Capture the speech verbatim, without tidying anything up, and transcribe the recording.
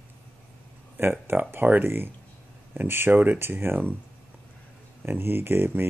at that party and showed it to him, and he gave me.